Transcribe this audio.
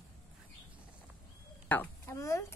Tá muito.